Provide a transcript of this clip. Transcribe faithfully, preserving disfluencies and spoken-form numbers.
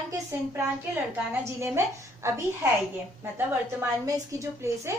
के सिंध प्रांत के लड़काना जिले में अभी है ये, मतलब वर्तमान में इसकी जो प्लेस है।